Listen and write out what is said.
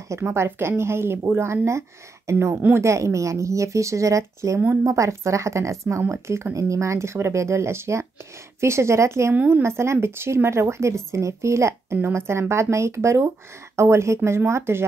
ما بعرف كأني هاي اللي بيقولوا عنها انه مو دائمة، يعني هي في شجرات ليمون ما بعرف صراحة أسماء، وما قلت لكم اني ما عندي خبرة بهدول الأشياء. في شجرات ليمون مثلا بتشيل مرة واحدة بالسنة، في لا انه مثلا بعد ما يكبروا أول هيك مجموعة بترجع.